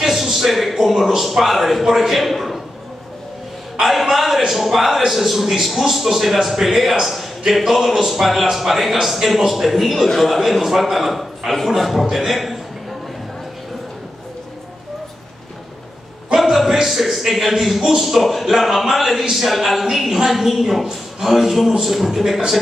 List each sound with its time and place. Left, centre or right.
0.0 s a man's voice: centre
3.8 s a woman's voice: centre
16.3 s a woman's voice: centre